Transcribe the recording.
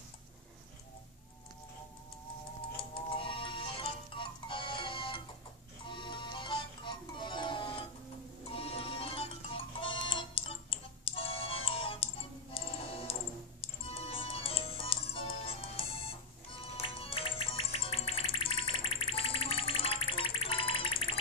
(no speech)